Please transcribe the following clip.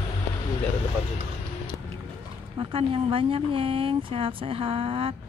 Ini ada depan situ. Makan yang banyak, Yeng, sehat-sehat.